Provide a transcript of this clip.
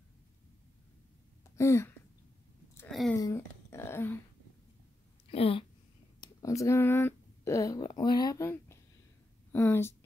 And, yeah. What's going on? What happened?